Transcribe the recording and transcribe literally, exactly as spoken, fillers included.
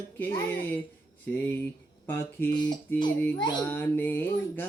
কে সেই পাখিটির গানে।